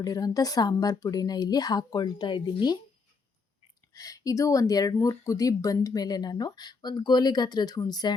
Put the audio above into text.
ಇರುವಂಥ ಸಾಂಬಾರು ಪುಡಿನ ಇಲ್ಲಿ ಹಾಕ್ಕೊಳ್ತಾ ಇದ್ದೀನಿ. ಇದು ಒಂದು 2-3 ಕುದಿ ಬಂದ ಮೇಲೆ ನಾನು ಒಂದು ಗೋಲಿ ಗಾತ್ರದ ಹುಣಸೆ.